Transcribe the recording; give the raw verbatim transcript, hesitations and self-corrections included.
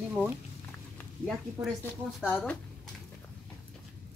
Limón. Y aquí por este costado.